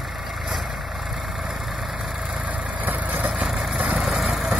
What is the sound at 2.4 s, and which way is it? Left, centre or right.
Vehicle, right.